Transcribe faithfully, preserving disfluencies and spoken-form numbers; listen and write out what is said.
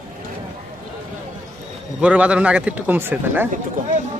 গরুর বাজার আগে থেকে একটু কমছে, তাই না? একটু কম।